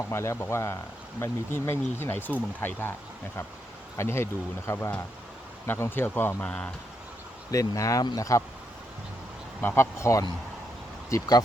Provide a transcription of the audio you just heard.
มาแล้วบอกว่ามันมีที่ไม่มีที่ไหนสู้เมืองไทยได้นะครับ อันนี้ให้ดูนะครับว่า นักท่องเที่ยวก็มา เล่นน้ำนะครับ มาพักผ่อน จิบกา